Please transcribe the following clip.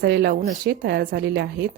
लावून असे तयार झालेले आहेत.